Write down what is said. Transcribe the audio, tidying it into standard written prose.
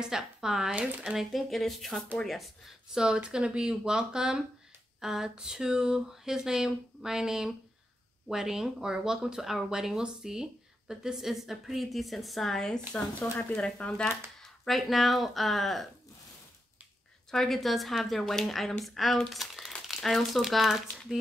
Step 5, and I think it is chalkboard, yes. So it's gonna be welcome to his name, my name, wedding, or welcome to our wedding, we'll see. But this is a pretty decent size, so I'm so happy that I found that. Right now, Target does have their wedding items out. I also got